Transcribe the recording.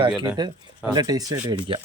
ആക്കിയിട്ട് നല്ല ടേസ്റ്റായിട്ട് കഴിക്കാം.